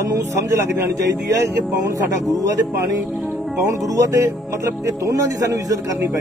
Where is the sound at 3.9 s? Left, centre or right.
Right.